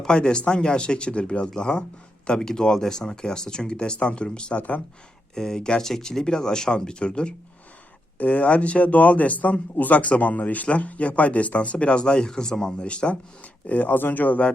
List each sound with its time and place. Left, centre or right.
0.0 s speech: left
4.5 s speech: left
5.3 s speech: centre
8.2 s speech: left; by 12.9 s centre
12.9 s speech: left
13.7 s speech: left